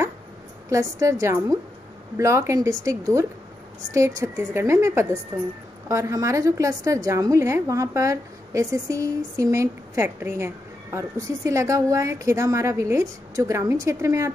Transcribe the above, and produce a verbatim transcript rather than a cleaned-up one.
Cluster Jamul, block and district Durg, state Chhattisgarh में मैं पदस्थ हूँ। और हमारा जो क्लस्टर जामुल है वहाँ पर SSC cement factory है और उसी से लगा हुआ है खेदामारा विलेज, जो ग्रामीण क्षेत्र में आता।